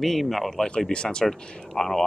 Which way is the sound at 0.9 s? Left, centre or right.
Left.